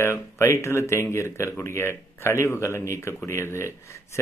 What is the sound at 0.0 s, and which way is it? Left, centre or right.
A man's voice, left.